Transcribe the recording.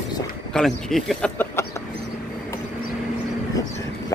Kalengkingan.